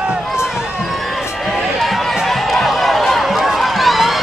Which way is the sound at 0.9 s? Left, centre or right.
Centre.